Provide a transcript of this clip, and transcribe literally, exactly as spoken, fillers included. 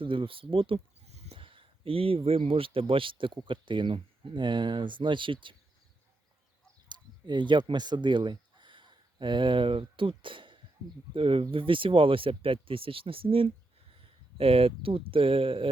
Садили в суботу, і ви можете бачити таку картину. Е, значить, е, як ми садили. Е, тут е, висівалося п'ять тисяч насінин. Е, тут е,